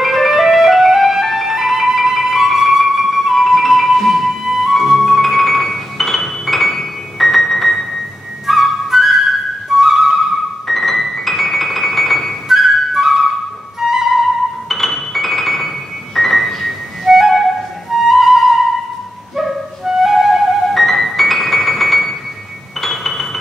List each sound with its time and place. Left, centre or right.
0.0 s music: centre
2.8 s flute: centre
4.5 s music: centre
8.5 s flute: centre
10.7 s music: centre
12.4 s flute: centre
13.7 s music: centre
14.7 s music: centre
17.0 s music: centre
17.9 s flute: centre
19.3 s music: centre
20.7 s music: centre